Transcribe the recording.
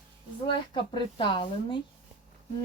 Злегка приталений.